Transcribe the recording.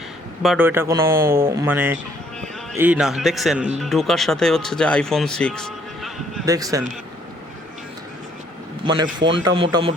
But ওইটা কোনো মানে ই না। দেখছেন, ঢোকার সাথে হচ্ছে যে আইফোন 6, দেখছেন, মানে ফোনটা মোটামুটি।